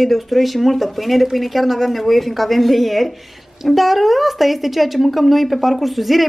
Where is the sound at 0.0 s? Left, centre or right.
Centre.